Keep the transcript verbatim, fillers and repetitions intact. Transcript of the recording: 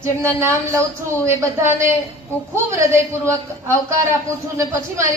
જેમના નામ લઉં છું એ બધાને હું ખૂબ હૃદયપૂર્વક આવકાર આપું છું ને પછી મારી.